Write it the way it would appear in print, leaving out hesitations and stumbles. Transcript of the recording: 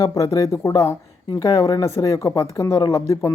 ప్రతి రైతు కూడా ఇంకా ఎవరైనా సరే ఈ యొక్క పథకం ద్వారా లబ్ధి పొంద.